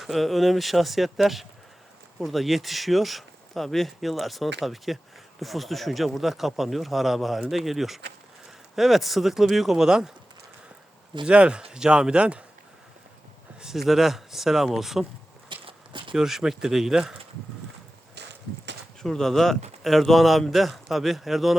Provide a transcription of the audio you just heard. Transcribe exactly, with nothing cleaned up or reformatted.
Önemli şahsiyetler burada yetişiyor. Tabii yıllar sonra tabii ki nüfus düşünce burada kapanıyor, harabe haline geliyor. Evet, Sıdıklı Büyükoba'dan, güzel camiden sizlere selam olsun. Görüşmek dileğiyle. Şurada da Erdoğan abim de tabii Erdoğan.